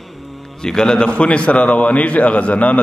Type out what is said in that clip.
چې کله د خونې سره روانیږي، هغه زنانه.